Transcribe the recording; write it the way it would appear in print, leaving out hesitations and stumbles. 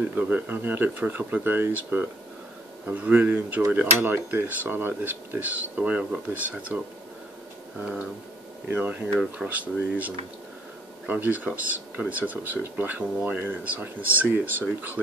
Love it. I only had it for a couple of days, but I've really enjoyed it. I like this. I like this the way I've got this set up. You know, I can go across to these, and I've just got it set up so it's black and white in it, so I can see it so clear.